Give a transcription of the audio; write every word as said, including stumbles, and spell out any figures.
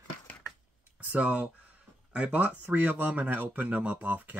So I bought three of them and I opened them up off camera.